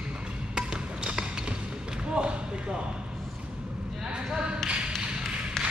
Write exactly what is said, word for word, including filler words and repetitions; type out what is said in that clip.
哇！这个。